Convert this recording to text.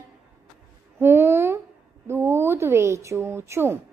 હું દૂધ વેચું છું.